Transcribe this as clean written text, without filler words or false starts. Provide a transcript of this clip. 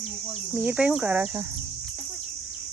મિહિરભાઈ શું કરે છે?